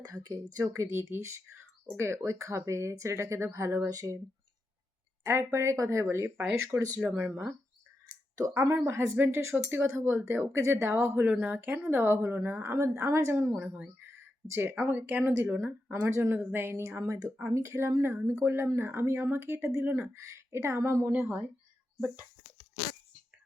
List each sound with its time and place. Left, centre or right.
0.1 s speech: right
0.9 s speech: right
5.2 s speech: right
7.0 s speech: centre
8.4 s a woman's voice: right
11.3 s a woman's voice: centre; by 13.3 s right
13.6 s speech: centre
13.8 s a sound: right
15.5 s a woman's voice: right
17.0 s speech: right
18.2 s a woman's voice: right
21.1 s a woman's voice: right